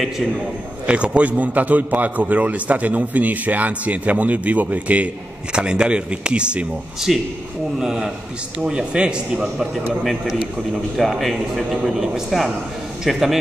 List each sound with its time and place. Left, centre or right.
0.8 s a man's voice: centre
11.0 s a man's voice: centre